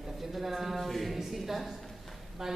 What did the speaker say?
De las visitas, ¿vale?